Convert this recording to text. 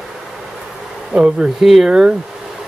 Over here,